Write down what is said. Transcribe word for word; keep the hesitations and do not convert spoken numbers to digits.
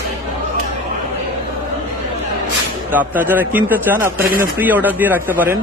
তো আপনারা যারা কিনতে চান, আপনারা কিন্তু প্রি অর্ডার দিয়ে রাখতে পারেন।